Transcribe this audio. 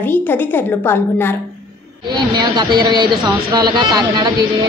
తదితరులు పాల్గొన్నారు. మేము గత 25 సంవత్సరాలుగా కాకినాడ జీజీహెచ్.